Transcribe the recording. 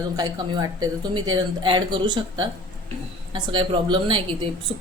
अजून काही कमी वाटतंय तर तुम्ही ते नंतर ॲड करू शकता. असं काही प्रॉब्लेम नाही की ते.